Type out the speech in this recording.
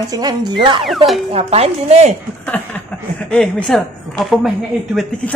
Singan gila. Ngapain sini? Eh, Mister, apa meh ngeki duit iki?